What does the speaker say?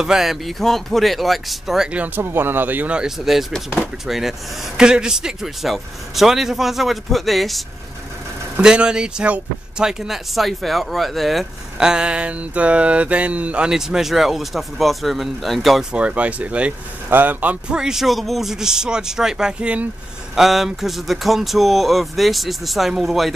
The van, but you can't put it like directly on top of one another. You'll notice that there's bits of wood between it because it'll just stick to itself. So I need to find somewhere to put this. Then I need to help taking that safe out right there, and then I need to measure out all the stuff for the bathroom and go for it basically. I'm pretty sure the walls will just slide straight back in because of the contour of this is the same all the way down.